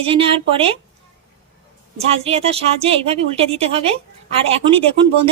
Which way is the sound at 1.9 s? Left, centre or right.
Centre.